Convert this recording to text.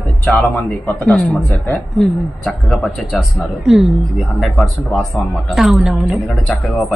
చాలా మంది కొత్త కస్టమర్స్ అయితే చక్కగా పర్చేస్ చేస్తున్నారు. ఇది 100% వాస్తవం అనమాట. అవునవును. ఎందుకంటే చక్కగా.